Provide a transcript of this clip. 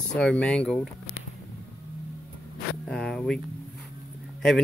So mangled. We haven't.